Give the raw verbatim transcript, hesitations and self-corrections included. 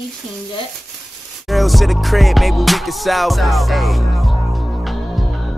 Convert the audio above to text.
Change it. Girls to the crib, maybe we can solve it.